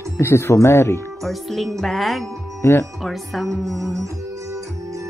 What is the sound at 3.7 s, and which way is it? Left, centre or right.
Music, right.